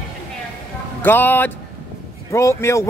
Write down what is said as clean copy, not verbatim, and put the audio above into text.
God brought me away.